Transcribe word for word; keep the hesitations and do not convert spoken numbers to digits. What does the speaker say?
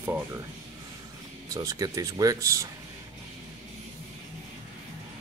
Fogger. So let's get these wicks.